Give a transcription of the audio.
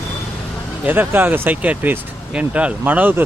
எதற்காக சைக்கியாட்ரிஸ்ட் என்றால்